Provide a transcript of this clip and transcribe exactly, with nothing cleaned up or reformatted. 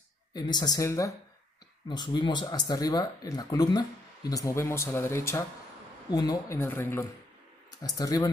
En esa celda nos subimos hasta arriba en la columna y nos movemos a la derecha uno en el renglón. Hasta arriba en